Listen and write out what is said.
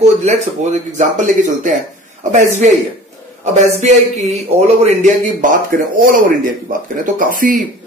Let suppose एक example लेके चलते हैं। अब एसबीआई है, अब एसबीआई की ऑल ओवर इंडिया की बात करें, ऑल ओवर इंडिया की बात करें तो काफी